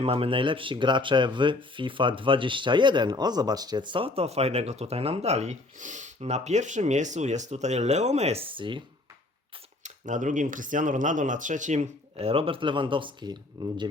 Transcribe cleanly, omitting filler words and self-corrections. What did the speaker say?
Mamy najlepsi gracze w FIFA 21. O, zobaczcie, co to fajnego tutaj nam dali. Na pierwszym miejscu jest tutaj Leo Messi. Na drugim Cristiano Ronaldo, na trzecim Robert Lewandowski.